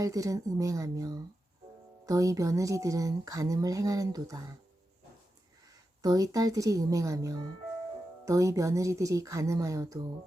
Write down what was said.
딸들은 음행하며 너희 며느리들은 간음을 행하는도다. 너희 딸들이 음행하며 너희 며느리들이 간음하여도.